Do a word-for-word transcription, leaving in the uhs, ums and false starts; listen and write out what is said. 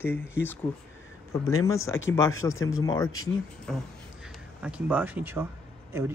Ter risco, problemas. Aqui embaixo nós temos uma hortinha, ó. Aqui embaixo, gente, ó, é